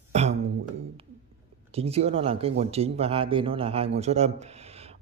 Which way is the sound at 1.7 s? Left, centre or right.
Centre.